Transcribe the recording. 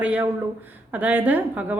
അറിയാവുള്ളൂ. അതായത് ഭഗവാൻ.